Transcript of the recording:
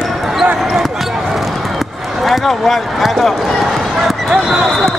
Back up, White. Back up.